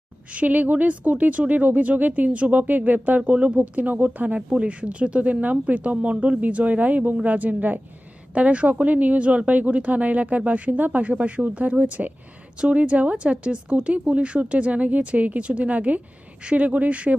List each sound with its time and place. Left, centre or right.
0.3 s speech: right